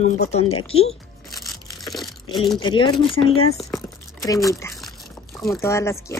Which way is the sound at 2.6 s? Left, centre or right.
Centre.